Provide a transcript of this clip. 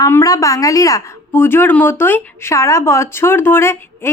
আমরা বাঙালিরা পুজোর মতোই সারা বছর ধরে।